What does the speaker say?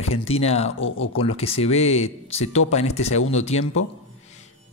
Argentina o con los que se ve, se topa en este segundo tiempo.